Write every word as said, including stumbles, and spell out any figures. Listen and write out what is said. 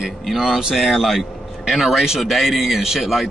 You know what I'm saying? Like interracial dating and shit like